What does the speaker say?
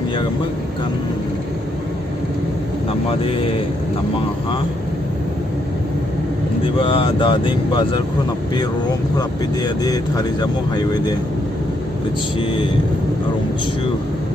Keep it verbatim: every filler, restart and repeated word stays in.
Ia gimikan namade namangaha. Indiba Dadeng bazar ko nape rom ko nape de ade tarijamo highway de uchi rongchu.